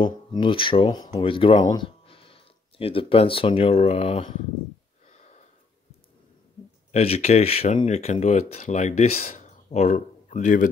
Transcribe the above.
Neutral with ground. It depends on your education. You can do it like this or leave it.